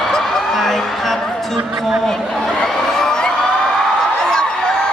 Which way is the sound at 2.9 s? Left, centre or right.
Centre.